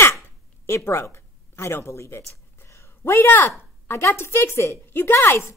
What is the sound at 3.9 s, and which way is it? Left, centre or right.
A woman's voice, left.